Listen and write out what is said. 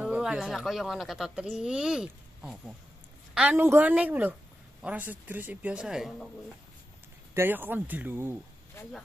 Alah lah kaya ngono keto Tri. Apa? Anu nggone kuwi lho. Ora sedres biasa e. Daya kon ndi lho. Lah iya.